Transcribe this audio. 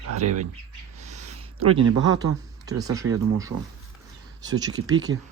гривень. Вроді небагато, через те, що я думав, що все чики-піки.